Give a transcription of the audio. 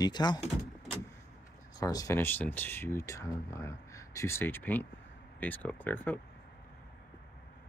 Decal. Car is finished in two-stage paint, base coat, clear coat.